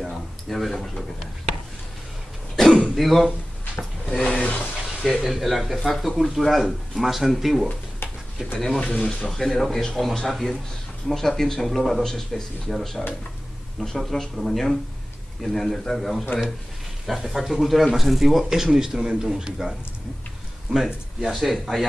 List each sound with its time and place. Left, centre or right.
0.0 s a sound: centre
2.5 s cough: centre
3.0 s a man's voice: centre
3.7 s speech: centre
5.2 s a man's voice: centre
8.5 s speech: centre
8.8 s speech: left
9.3 s a man's voice: centre
20.7 s a man's voice: centre